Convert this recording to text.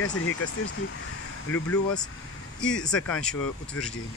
Я Сергей Костырский, люблю вас и заканчиваю утверждение.